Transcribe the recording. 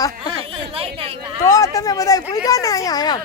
તો તમે બધા પૂગ્યા ને અહીંયા એમ.